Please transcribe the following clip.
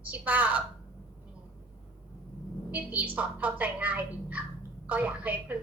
คิดว่า พี่ตีสอนเข้าใจง่ายดีค่ะ ก็อยากให้เ